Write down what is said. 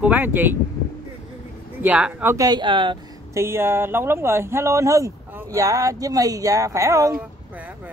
Cô bác anh chị. Dạ ok, thì lâu lắm rồi. Hello anh Hưng. Dạ Jimmy, dạ khỏe không? Khỏe.